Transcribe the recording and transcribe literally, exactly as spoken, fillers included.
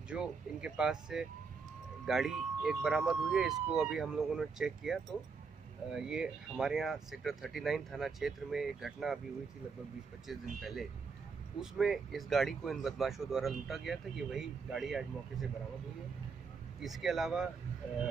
जो इनके पास से गाड़ी एक बरामद हुई है, इसको अभी हम लोगों ने चेक किया तो ये हमारे यहाँ सेक्टर उनतालीस थाना क्षेत्र में एक घटना अभी हुई थी लगभग बीस पच्चीस दिन पहले, उसमें इस गाड़ी को इन बदमाशों द्वारा लूटा गया था। ये वही गाड़ी आज मौके से बरामद हुई है। इसके अलावा।